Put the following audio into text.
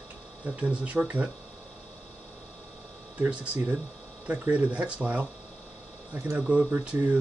F10 is a shortcut. There it succeeded. That created the hex file. I can now go over to